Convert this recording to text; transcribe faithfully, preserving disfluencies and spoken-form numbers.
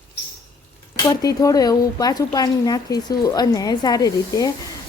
ઉપરથી થોડું એવું પાછું પાણી નાખીશું અને સારી રીતે.